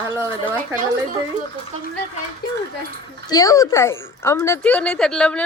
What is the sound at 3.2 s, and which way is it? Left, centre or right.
Speech, centre.